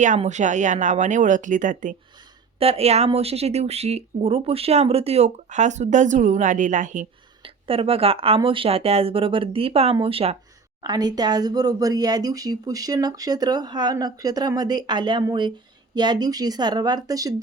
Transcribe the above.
अमावस्या या नावाने ओळखली जाते. तर या अमावस्येच्या दिवशी गुरुपुष्य अमृत योग हा सुद्धा जुळून आलेला आहे. तर बघा, अमावस्या, त्याचबरोबर दीप अमावस्या आणि त्याचबरोबर या दिवशी पुष्य नक्षत्र हा नक्षत्रामध्ये आल्यामुळे या दिवशी सर्वार्थ सिद्ध.